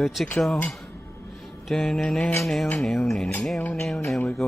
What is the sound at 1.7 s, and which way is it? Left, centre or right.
Mantra, centre.